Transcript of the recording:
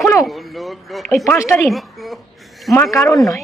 কখনো ওই 5টা দিন মা কারণ নয়।